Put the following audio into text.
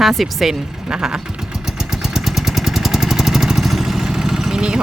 50 เซนนะคะ มินิ